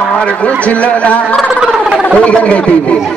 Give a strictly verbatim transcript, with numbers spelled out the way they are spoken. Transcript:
আর বুঝল না। এই গান গাইতে।